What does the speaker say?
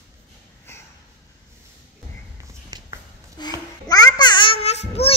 Lapa angas.